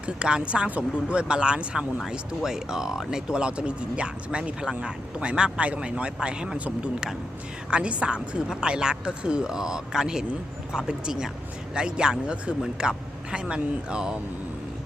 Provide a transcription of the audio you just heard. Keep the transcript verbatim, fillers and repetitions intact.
คือการสร้างสมดุลด้วย balance harmonize ด้วยเอ่อในตัวเราจะมีหยินหยางใช่ไหมมีพลังงาน ตรงไหนมากไปตรงไหนน้อยไปให้มันสมดุลกัน อันที่ สาม คือพระไตรลักษณ์ก็คือเออการเห็นความเป็นจริงอะ่ะและอีกอย่างหนึ่งก็คือเหมือนกับให้มันเอิ่ม